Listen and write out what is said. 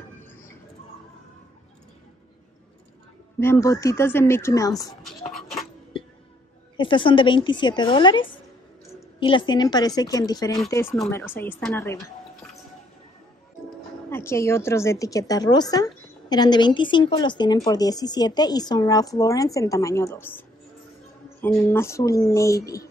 Vean, botitas de Mickey Mouse. Estas son de $27 y las tienen, parece que en diferentes números. Ahí están arriba. Aquí hay otros de etiqueta rosa. Eran de 25, los tienen por 17 y son Ralph Lauren en tamaño 2. En un azul navy.